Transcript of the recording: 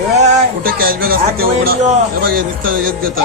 कुठे कॅशबॅक असतं ते उघडा. हे बघ, हे नुसतं येत देतात.